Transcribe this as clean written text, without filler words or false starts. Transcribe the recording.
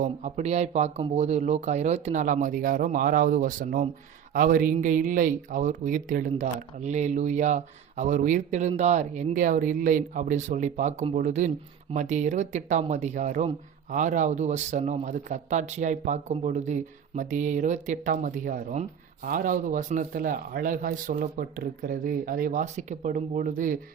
அப்படியாய் பார்க்கும்போது லூக்கா 24ஆம் அதிகாரம் 6வது வசனம், அவர் இங்கே இல்லை, அவர் உயிர்த்தெழுந்தார். அல்லேலூயா. அவர் உயிர்த்தெழுந்தார், எங்கே அவர் இல்லை அப்படின்னு சொல்லி பார்க்கும் பொழுது மத்திய 28ஆம் அதிகாரம் 6வது வசனம், அதுக்கு அத்தாட்சியாய் பார்க்கும் பொழுது மத்திய 28ஆம் அதிகாரம் 6வது வசனத்தில் அழகாய் சொல்லப்பட்டிருக்கிறது. அதை வாசிக்கப்படும் பொழுது